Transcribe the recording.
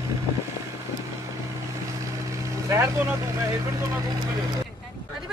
शहर को ना दूं मैं, हेलमेट को ना दूं।